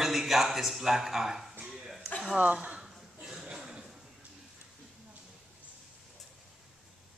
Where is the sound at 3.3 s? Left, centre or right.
Centre.